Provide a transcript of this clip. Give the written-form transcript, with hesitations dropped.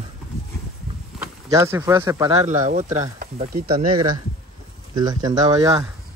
Ya se fue a separar la otra vaquita negra de las que andaba allá.